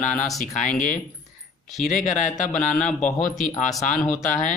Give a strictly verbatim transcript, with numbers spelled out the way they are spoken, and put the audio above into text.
बनाना सिखाएंगे। खीरे का रायता बनाना बहुत ही आसान होता है।